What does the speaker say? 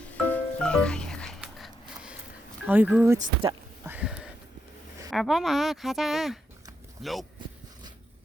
얘가. 아이고 진짜. 알밤아, 가자. Nope.